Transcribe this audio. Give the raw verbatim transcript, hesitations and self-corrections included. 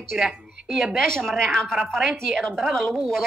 Jira iyo beesha Mareexaan farafaraynta iyo edabdarrada lagu wado.